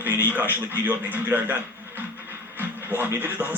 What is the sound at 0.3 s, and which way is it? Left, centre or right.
A man's voice, right.